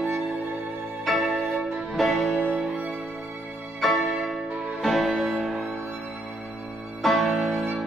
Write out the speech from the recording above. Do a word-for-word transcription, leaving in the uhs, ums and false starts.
(no speech)